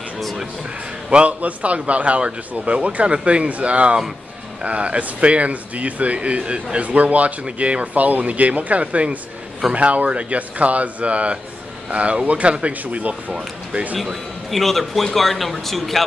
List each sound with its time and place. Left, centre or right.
1.1 s speech: right
13.9 s speech: centre